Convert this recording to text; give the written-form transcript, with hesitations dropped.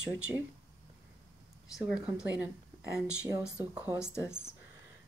Showed you. So we're complaining, and she also caused us.